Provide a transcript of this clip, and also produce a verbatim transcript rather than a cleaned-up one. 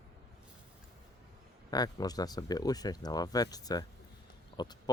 Tak, można sobie usiąść na ławeczce, odpocząć.